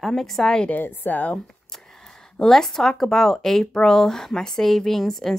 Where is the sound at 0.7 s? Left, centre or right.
Left.